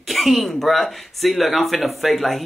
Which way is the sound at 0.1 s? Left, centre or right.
Centre.